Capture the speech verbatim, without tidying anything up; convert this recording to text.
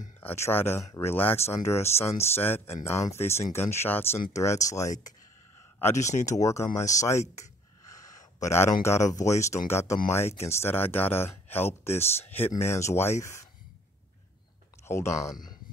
I try to relax under a sunset, and now I'm facing gunshots and threats. Like, I just need to work on my psych. But I don't got a voice, don't got the mic. Instead, I gotta help this hitman's wife. Hold on.